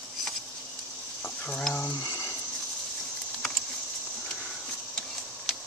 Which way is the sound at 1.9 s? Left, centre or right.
Left.